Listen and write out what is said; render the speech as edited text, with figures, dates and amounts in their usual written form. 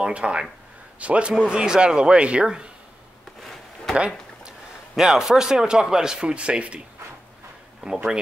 Long time. So let's move these out of the way here. Okay. Now, first thing I'm going to talk about is food safety. And we'll bring